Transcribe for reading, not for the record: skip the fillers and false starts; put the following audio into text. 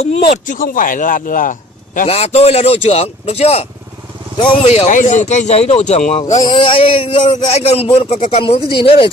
1 chứ không phải là Là tôi là đội trưởng, được chưa? Cho ông hiểu. Cái giấy đội trưởng mà. Anh còn muốn cái gì nữa để.